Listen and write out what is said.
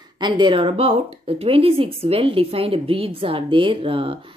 And there are about 26 well-defined breeds are there.